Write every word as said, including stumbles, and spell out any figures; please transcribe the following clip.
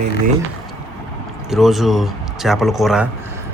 అయింది. ఈరోజు చేపల కూర.